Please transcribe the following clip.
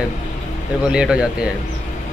फिर वो लेट हो जाते हैं।